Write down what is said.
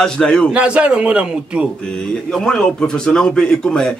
Age na yo. Naza nango na mutu. Omoni oprofessionnel yango mpe ekoma.